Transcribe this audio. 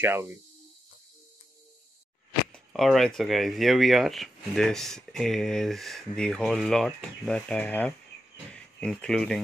Shall we? Alright, so guys, here we are. This is the whole lot that I have, including